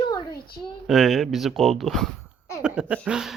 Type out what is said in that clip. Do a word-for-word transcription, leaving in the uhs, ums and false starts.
Olduğu için. Ee, bizi kovdu. Evet.